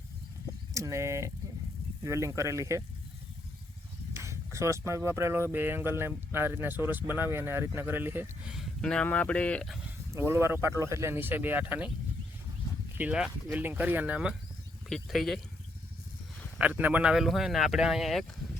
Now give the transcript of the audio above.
ને વેલ્ડિંગ કરેલી છે. સોરસ પાઇપ વાપરેલો, બે એંગલને આ રીતના સોરસ બનાવી અને આ રીતના કરેલી છે. અને આમાં આપણે હોલવાળો પાટલો છે, એટલે નીચે બે આઠાની ખીલા વેલ્ડિંગ કરી અને આમાં ફિટ થઈ જાય. આ રીતના બનાવેલું હોય. અને આપણે અહીંયા એક